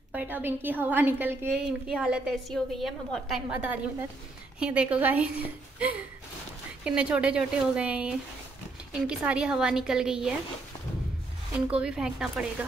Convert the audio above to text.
But अब इनकी हवा निकल के इनकी हालत ऐसी हो गई है। मैं बहुत टाइम बाद आ रही हूँ इधर। ये देखो गाइस कितने छोटे छोटे हो गए हैं ये, इनकी सारी हवा निकल गई है, इनको भी फेंकना पड़ेगा।